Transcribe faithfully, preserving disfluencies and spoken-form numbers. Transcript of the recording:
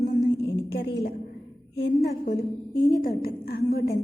എന്നൊന്നും എനിക്കറിയില്ല. എന്നാൽ പോലും ഇനി തൊട്ട് അങ്ങോട്ട്.